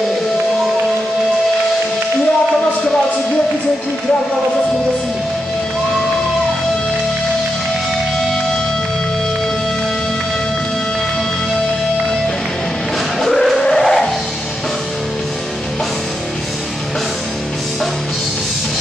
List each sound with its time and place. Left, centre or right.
13.2 s music: centre